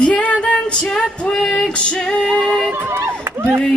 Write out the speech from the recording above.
Jeden ciepły krzyk, by.